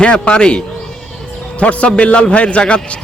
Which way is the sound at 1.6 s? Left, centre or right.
Left.